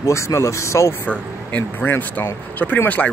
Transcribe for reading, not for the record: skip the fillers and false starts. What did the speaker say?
will smell of sulfur and brimstone. So pretty much like